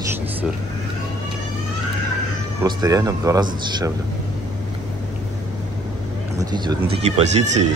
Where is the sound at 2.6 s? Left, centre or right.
Centre.